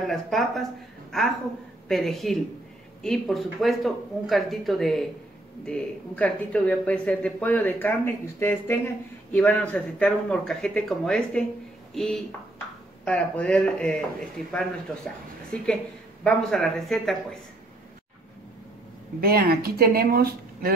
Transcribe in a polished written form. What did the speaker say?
Las papas, ajo, perejil y por supuesto un caldito un caldito ya puede ser de pollo, de carne que ustedes tengan, y van a necesitar un molcajete como este y para poder estripar nuestros ajos. Así que vamos a la receta pues. Vean, aquí tenemos, le